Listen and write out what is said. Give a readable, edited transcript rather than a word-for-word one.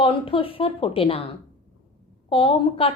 কণ্ঠস্বর ফোটে না। কম।